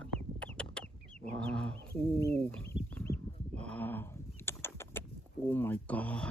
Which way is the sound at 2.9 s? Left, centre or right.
Centre.